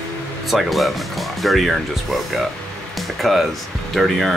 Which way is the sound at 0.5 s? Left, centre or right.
Centre.